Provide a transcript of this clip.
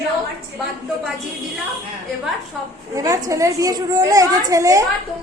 বাদ্য বাজিয়ে দিলাম, এবার সব। এবার ছেলের বিয়ে শুরু হলো। এই যে ছেলে। এবার।